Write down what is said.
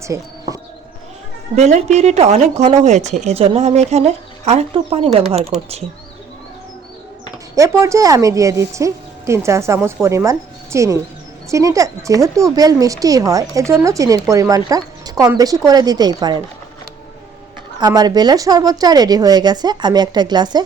বেলের পিউরিটা অনেক ঘন হয়েছে, এজন্য আমি এখানে আর একটু পানি ব্যবহার করছি। এ পর্যায়ে আমি দিয়ে দিচ্ছি 3-4 চামচ পরিমাণ চিনি। চিনিটা যেহেতু বেল মিষ্টিই হয়, এজন্য চিনির পরিমাণটা কম বেশি করে দিতেই পারেন। আমার বেলের শরবতটা রেডি হয়ে গেছে। আমি একটা গ্লাসে